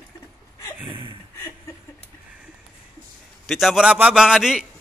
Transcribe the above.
Dicampur apa Bang Adi?